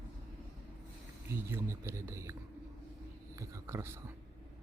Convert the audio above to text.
Відео не передає, яка краса.